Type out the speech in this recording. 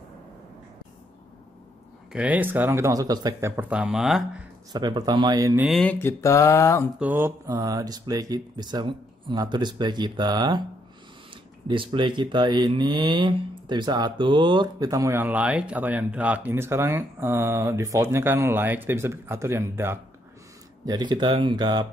Oke, sekarang kita masuk ke step yang pertama. Step yang pertama ini kita untuk display, bisa mengatur display kita. Display kita ini kita bisa atur, kita mau yang light atau yang dark. Ini sekarang defaultnya kan light, kita bisa atur yang dark. Jadi kita nggak